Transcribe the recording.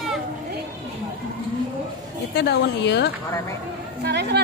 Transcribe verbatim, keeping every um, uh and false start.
Itu daun ieu.